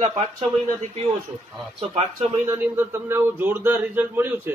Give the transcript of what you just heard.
5-6 મહિનાથી પીવો છો, તો 5-6 મહિનાની અંદર તમને આવું જોરદાર રિઝલ્ટ મળ્યું છે.